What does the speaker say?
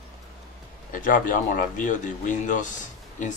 E già abbiamo l'avvio di Windows.